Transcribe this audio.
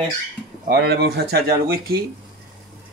Ahora le vamos a echar ya el whisky.